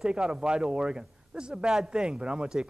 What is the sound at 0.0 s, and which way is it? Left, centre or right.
Speech, centre.